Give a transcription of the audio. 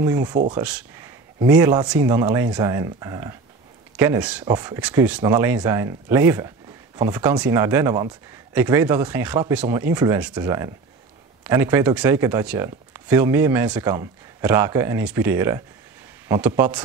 Miljoen volgers meer laat zien dan alleen zijn kennis, of excuus, dan alleen zijn leven. Van de vakantie naar Ardennen, want ik weet dat het geen grap is om een influencer te zijn. En ik weet ook zeker dat je veel meer mensen kan raken en inspireren. Want de pad